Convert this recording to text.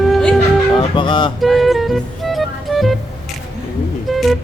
Napaka. Uy.